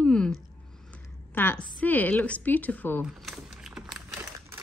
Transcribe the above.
That's it, it looks beautiful.